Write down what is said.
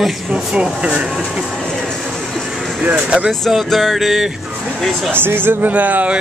Before. Yeah. Episode 30, season finale.